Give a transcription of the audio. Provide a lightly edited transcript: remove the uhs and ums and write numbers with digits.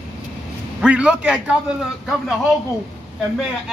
We look at Governor Hochul and Mayor